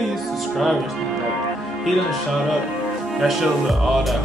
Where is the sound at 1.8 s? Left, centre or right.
Centre.